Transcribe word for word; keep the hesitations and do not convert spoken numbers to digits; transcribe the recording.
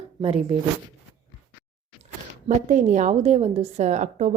ಮರಿಬೇಡಿ. ಮತ್ತು ಇನ್ನು ಯಾವುದೇ ಒಂದು ಸ ಅಕ್ಟೋಬರ್.